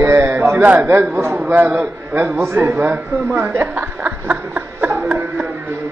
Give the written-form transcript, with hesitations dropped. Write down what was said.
Yeah, see that? There's muscles there, look. There's muscles there.